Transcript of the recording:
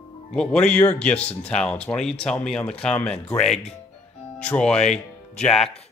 What are your gifts and talents? Why don't you tell me on the comment, Greg, Troy, Jack?